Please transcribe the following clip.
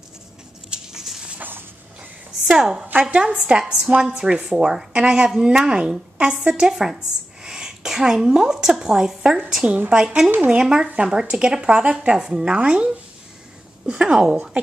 So I've done steps 1 through 4, and I have 9 as the difference. Can I multiply 13 by any landmark number to get a product of 9? No, I